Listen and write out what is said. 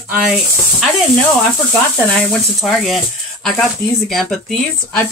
I didn't know. I forgot that I went to Target. I got these again, but these I